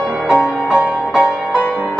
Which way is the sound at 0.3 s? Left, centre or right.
Centre.